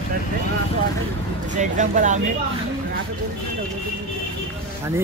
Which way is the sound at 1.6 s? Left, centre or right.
Right.